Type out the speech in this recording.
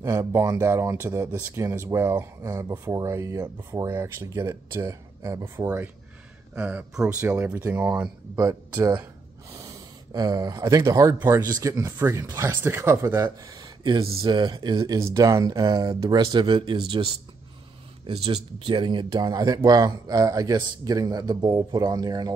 Bond that onto the skin as well before I actually get it, before I ProSeal everything on. But I think the hard part is just getting the friggin' plastic off of that is done. The rest of it is just getting it done. I think, well, I guess getting the bowl put on there and